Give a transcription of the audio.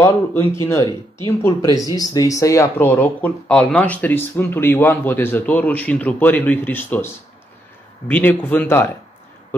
Ritualul închinării, timpul prezis de Isaia prorocul al nașterii Sfântului Ioan Botezătorul și întrupării lui Hristos. Binecuvântare.